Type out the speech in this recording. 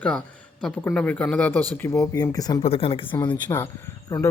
తప్పకుండా మీకు అన్నదాత సుఖీభవ పిఎం కిసాన్ పథకానికి సంబంధించిన రెండో.